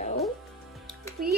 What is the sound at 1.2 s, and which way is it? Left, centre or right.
Speech, right.